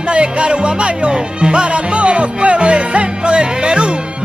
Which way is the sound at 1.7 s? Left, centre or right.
Right.